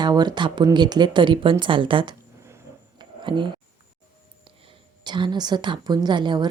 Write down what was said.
त्यावर थापून घेतले तरी पण चालतात. आणि छान असं थापून झाल्यावर.